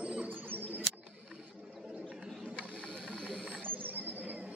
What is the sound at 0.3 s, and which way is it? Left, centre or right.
Bird, right.